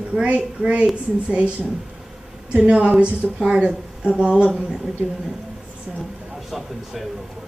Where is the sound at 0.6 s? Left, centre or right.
Centre.